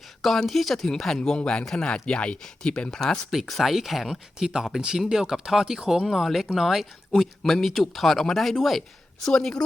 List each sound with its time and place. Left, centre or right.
0.4 s speech: centre
1.4 s speech: left
3.3 s speech: centre
4.4 s speech: centre
6.2 s speech: centre